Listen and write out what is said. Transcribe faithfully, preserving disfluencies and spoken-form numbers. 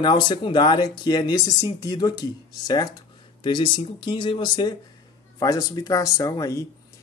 Secundária, que é nesse sentido aqui, certo? três vezes cinco, quinze, aí você faz a subtração aí.